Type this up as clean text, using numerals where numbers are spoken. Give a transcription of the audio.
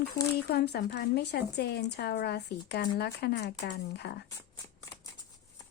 คุยความสัมพันธ์ไม่ชัดเจน ชาวราศีกันย์ลัคนากันย์ค่ะ